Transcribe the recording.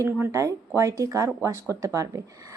3 ঘন্টায় কয়টি car wash করতে পারবে।